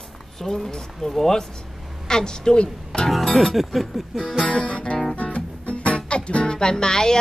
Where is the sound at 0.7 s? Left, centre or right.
Left.